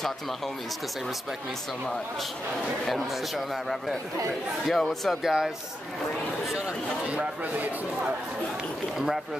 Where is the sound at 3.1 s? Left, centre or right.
Centre.